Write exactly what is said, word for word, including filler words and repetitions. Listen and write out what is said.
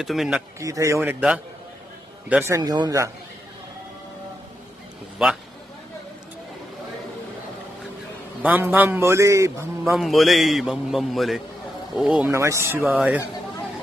तुम्ही नक्की इथे येऊन एकदा दर्शन घेऊन जा. वा, बम बम बोले, बम बम बोले, बम बम बोले. ओम नमः शिवाय.